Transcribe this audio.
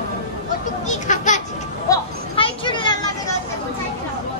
토끼 강아지. 탈출을 하려고 그러는데 못 탈출.